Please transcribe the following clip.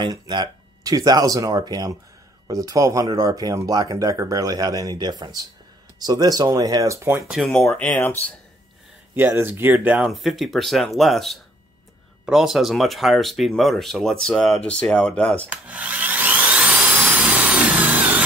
At 2,000 RPM, where the 1200 RPM Black & Decker barely had any difference. So this only has 0.2 more amps, yet is geared down 50% less, but also has a much higher speed motor. So let's just see how it does.